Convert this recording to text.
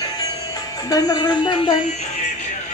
Dan, dan, dan, dan.